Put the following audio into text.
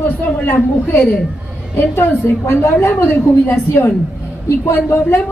Somos las mujeres. Entonces, cuando hablamos de jubilación y cuando hablamos